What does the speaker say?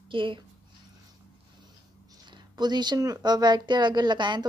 कि position vector अगर लगाएं तो।